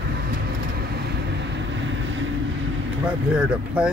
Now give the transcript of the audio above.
Come up here to